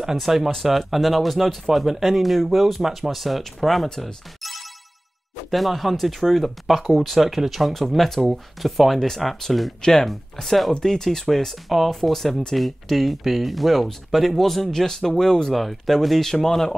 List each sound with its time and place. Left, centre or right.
0.2 s speech: centre
9.8 s speech: centre
10.0 s speech: centre
15.5 s speech: centre